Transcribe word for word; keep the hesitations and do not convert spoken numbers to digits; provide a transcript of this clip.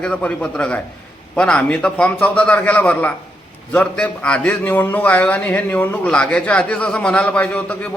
परिपत्रक आहे, पण आम्ही तर फॉर्म चौदा तारखेला भरला. जर ते आधीच निवडणूक आयोगाने हे निवडणूक लागायच्या आधीच असं म्हणायला पाहिजे होतं की.